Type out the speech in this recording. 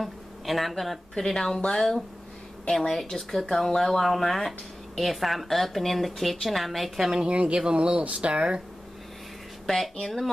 And I'm going to put it on low and let it just cook on low all night. If I'm up and in the kitchen, I may come in here and give them a little stir. But in the